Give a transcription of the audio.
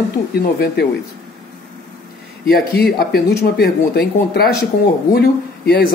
198. E aqui a penúltima pergunta. Em contraste com o orgulho e as